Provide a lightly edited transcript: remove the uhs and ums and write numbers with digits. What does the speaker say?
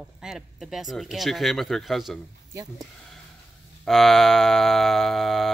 I had the best week ever. And she came with her cousin. Yep.